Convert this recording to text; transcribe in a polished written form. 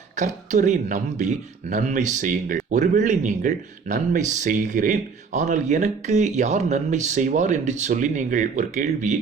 கர்த்தரை நம்பி நன்மை செய்யுங்கள். ஒருவேளை நீங்கள் நன்மை செய்கிறேன், ஆனால் எனக்கு யார் நன்மை செய்வார் என்று சொல்லி நீங்கள் ஒரு கேள்வியை